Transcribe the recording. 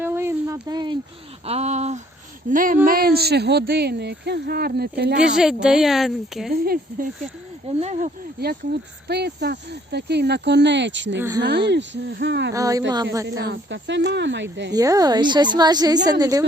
Хвилин на день, а не менше години. Яке гарне телятко. Біжить до Янки. Дивись, яке. У нього як от списа такий наконечник, знаєш, гарне таке Ой, мама там. телятко. Це мама йде. Йой, щось майже не Яночка.